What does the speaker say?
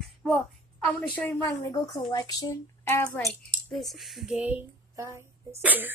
Well, I'm gonna show you my Lego collection. I have like this gay guy, this gay.